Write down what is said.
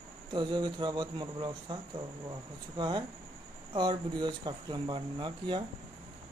तो जो भी थोड़ा बहुत मोटो ब्लॉग्स था तो वह हो चुका है और वीडियोज़ काफ़ी लंबा ना किया।